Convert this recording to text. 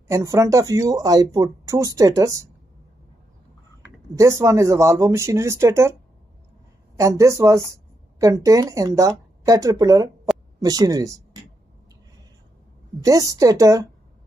In front of you I put two stators. This one is a Volvo machinery stator and this was contained in the Caterpillar machineries. This stator